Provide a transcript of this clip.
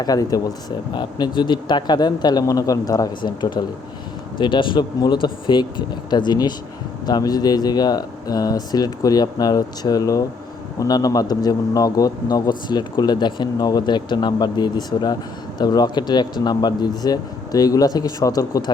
টাকা দিতে বলতেছে। আপনি যদি টাকা দেন তাহলে মনে করেন ধরা গেছেন টোটালি। তো এটা আসলে মূলত ফেক একটা জিনিস। তো আমি যদি এই জায়গা সিলেক্ট করি আপনার হচ্ছে হলো অন্যান্য মাধ্যম, যেমন নগদ সিলেক্ট করলে দেখেন নগদের একটা নাম্বার দিয়ে দিছে ওরা, তারপর রকেটের একটা নাম্বার দিয়ে দিছে। তো এইগুলা থেকে সতর্ক থাক।